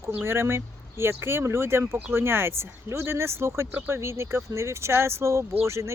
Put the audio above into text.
Кумирами, яким людям поклоняються. Люди не слухають проповідників, не вивчають Слово Боже, не